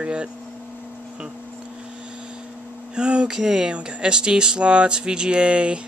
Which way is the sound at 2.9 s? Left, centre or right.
Centre.